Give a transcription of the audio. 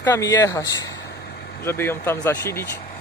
Jechać, żeby ją tam zasilić.